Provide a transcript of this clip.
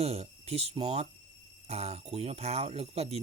Peat moss ขุยมะพร้าวแล้วก็ดิน